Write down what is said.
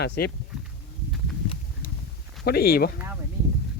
50 ພໍດີບໍ່? ยาวแบบนี้